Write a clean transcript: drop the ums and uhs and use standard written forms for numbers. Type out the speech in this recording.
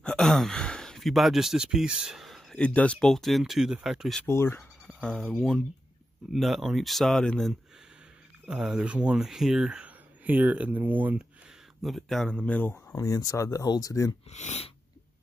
If you buy just this piece, it does bolt into the factory spoiler. One nut on each side, and then there's one here, here, and then one a little bit down in the middle on the inside that holds it in.